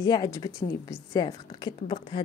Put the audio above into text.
هي عجبتني بزاف خاطر كي طبقت.